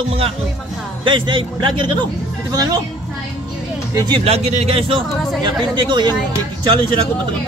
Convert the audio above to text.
Mga guys, dahil vlogger ka to. Ito pangalan mo? TG, vlogger din guys to. Ya, pildi ko yung challenge na ako.